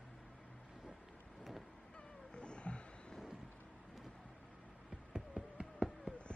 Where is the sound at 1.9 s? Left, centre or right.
Left.